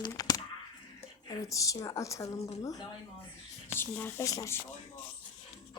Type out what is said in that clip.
Evet, içine atalım bunu. Şimdi arkadaşlar.